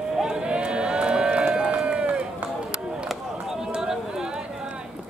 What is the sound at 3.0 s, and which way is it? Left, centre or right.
Chop, centre.